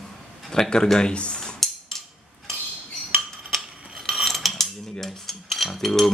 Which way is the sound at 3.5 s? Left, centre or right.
Centre.